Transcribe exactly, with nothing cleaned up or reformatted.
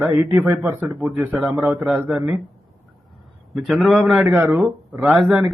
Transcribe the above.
Eighty five percent పూర్తి చేశాడు అమరావతి రాజధానిని. మీ చంద్రబాబు నాయుడు గారు రాజధానికి.